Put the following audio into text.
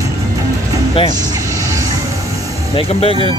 Bam. Make them bigger.